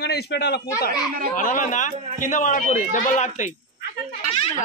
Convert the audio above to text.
ఇచ్చిపెట్టాల కూత, అర్థమైందా? కింద పడకూరి, దెబ్బలు తాకుతాయి.